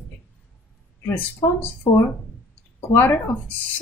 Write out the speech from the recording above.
Response for quarter of